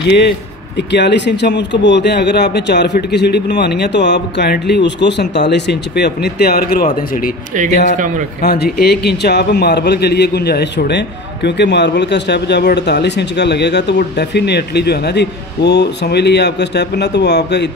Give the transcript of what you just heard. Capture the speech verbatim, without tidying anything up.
ये इक्यालीस इंच हम उसको बोलते हैं। अगर आपने चार फीट की सीढ़ी बनवानी है तो आप काइंडली उसको सैंतालीस इंच पे अपनी तैयार करवा दें सीढ़ी। एक इंच कम रखें। हाँ जी, एक इंच आप मार्बल के लिए गुंजाइश छोड़ें, क्योंकि मार्बल का स्टेप जब अड़तालीस इंच का लगेगा तो वो डेफिनेटली जो है ना जी, वो समझ लीजिए आपका स्टेप ना तो वो आपका।